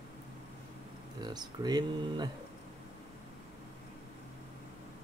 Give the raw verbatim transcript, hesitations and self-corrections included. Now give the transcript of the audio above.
The screen.